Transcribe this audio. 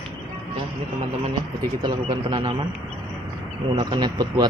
Ya, ini teman-teman ya. Jadi kita lakukan penanaman menggunakan netpot buatan.